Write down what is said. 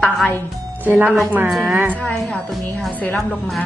ตาย เซรั่มรกม้า ตายจริงๆใช่ค่ะ ตัวนี้ค่ะเซรั่มรกม้า